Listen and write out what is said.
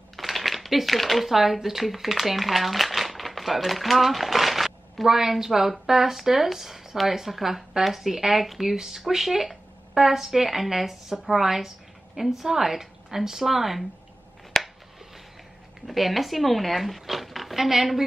This was also the 2 for £15. Got it with a car. Ryan's World Bursters. So it's like a bursty egg. You squish it, burst it, and there's surprise inside and slime. Gonna be a messy morning. And then we